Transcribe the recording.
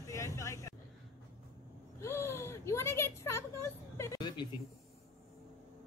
You want to get tropical? De Play 5.